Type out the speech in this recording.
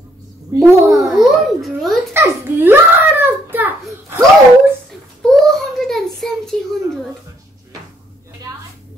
400? That's a lot of that. Those 470 hundred.